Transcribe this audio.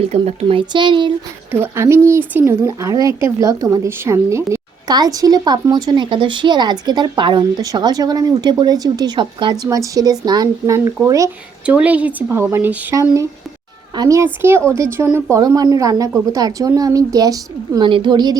Welcome back to my channel. তো আমি নিয়ে এসেছি নতুন আরও একটা ভ্লগ তোমাদের সামনে। কাল ছিল পাপমোচন একাদশী আর আজকে তার পারণ। তো সকাল সকাল আমি উঠে পড়েছি, উঠে সব কাজ মাজ সেরে স্নান টান করে চলে এসেছি ভগবানের সামনে। আমি আজকে ওদের জন্য পরমান্ন রান্না করব, তার জন্য আমি গ্যাস মানে ধরিয়ে।